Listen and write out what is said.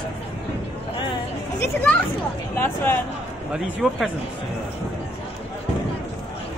Is this the last one? Last one. Are these your presents?